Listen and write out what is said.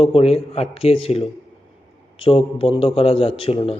করে আটকিয়েছিল, চোখ বন্ধ করা যাচ্ছিল না।